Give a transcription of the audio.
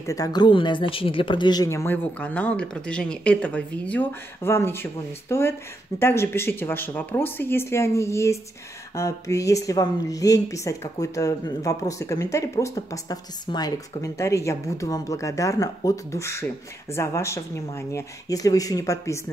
Это огромное значение для продвижения моего канала, для продвижения этого видео. Вам ничего не стоит. Также пишите ваши вопросы, если они есть. Если вам лень писать какой-то вопрос и комментарий, просто поставьте смайлик в комментарии. Я буду вам благодарна от души за ваше внимание. Если вы еще не подписаны